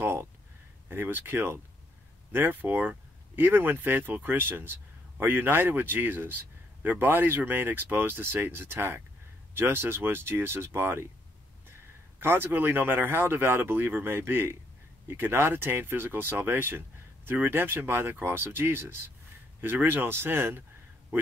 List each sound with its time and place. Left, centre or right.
0.0 s a sound: right
0.8 s speech: right
12.2 s speech: right